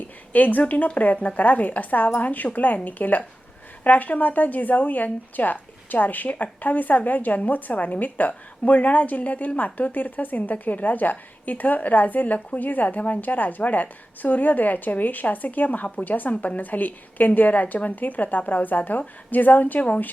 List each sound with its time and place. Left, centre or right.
0.3 s speech: left